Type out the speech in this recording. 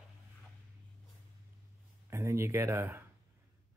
And then you get a